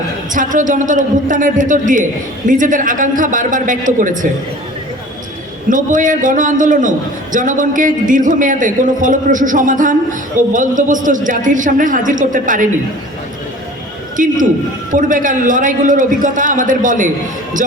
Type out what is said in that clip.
ছাত্র জনতার অভ্যুত্থানের ভেতর দিয়ে নিজেদের আকাঙ্ক্ষা বারবার ব্যক্ত করেছে। 90-এর গণ আন্দোলনও জনগণকে দীর্ঘমেয়াদে কোনো ফলপ্রসূ সমাধান ও বন্দোবস্ত জাতির সামনে হাজির করতে পারেনি। কিন্তু পূর্বেকার লড়াইগুলোর অভিজ্ঞতা আমাদের বলে,